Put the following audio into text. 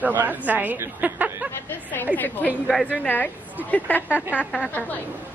Last night. I said, okay, you guys are next.